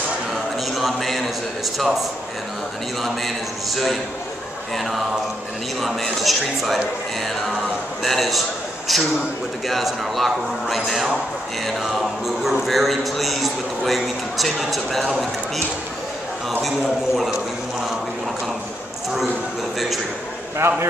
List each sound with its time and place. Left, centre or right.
0.7 s a man's voice: centre
8.0 s a man's voice: centre
20.6 s a man's voice: right